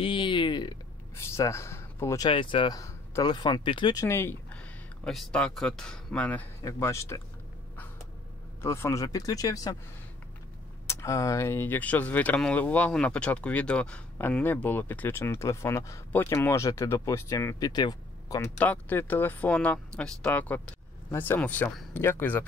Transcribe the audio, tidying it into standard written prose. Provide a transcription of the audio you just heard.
І все. Получається, телефон підключений. Ось так от в мене, як бачите, телефон вже підключився. Якщо звернули увагу, на початку відео в мене не було підключено телефону. Потім можете, допустимо, піти в контакти телефона. Ось так от. На цьому все. Дякую за